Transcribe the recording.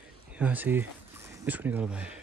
यहाँ से इसको निकालो भाई।